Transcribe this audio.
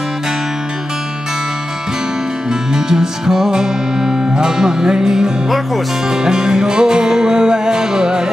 You just call out my name, Markus. And you know wherever I